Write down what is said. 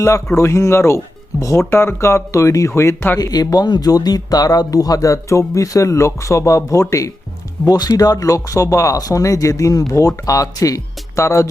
lakh রোহিঙ্গারও voter card তৈরি হয়ে থাকে এবং যদি তারা 2024-এর লোকসভা ভোটে বসিরহাট লোকসভা আসনে যেদিন ভোট আছে তারা